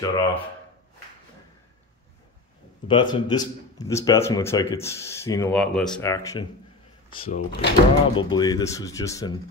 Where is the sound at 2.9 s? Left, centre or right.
Centre.